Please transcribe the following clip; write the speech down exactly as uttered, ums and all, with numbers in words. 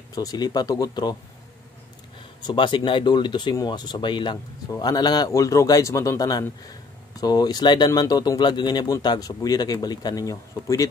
So silipa to otro. So basig na idol dito sa imo, so sabay lang. So ana lang nga all draw guides man tong tanan. So slidean man to tong vlog ganyan buntag, so pwede ra kay balikan ninyo. So pwede.